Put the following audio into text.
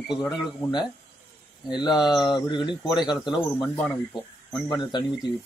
30 வருடங்களுக்கு முன்னே எல்லா வீடுகளையும் கோடை காலத்தில் ஒரு மண்பானை வைப்போம். மண்பானை தண்ணி ஊற்றி வைப்போம்.